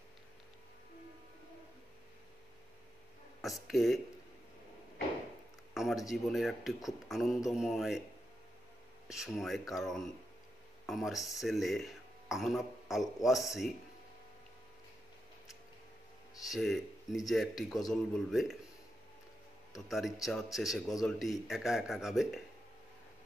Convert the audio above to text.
আজকে আমার জীবনের একটি খুব আনন্দময় সময়, কারণ আমার ছেলে আহনাফ আল ওয়াসি সে নিজে একটি গজল বলবে। তো তার ইচ্ছা হচ্ছে সে গজলটি একা একা গাবে।